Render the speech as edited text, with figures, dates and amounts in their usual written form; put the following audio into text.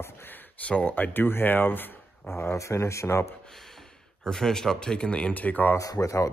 So I do have finished up taking the intake off without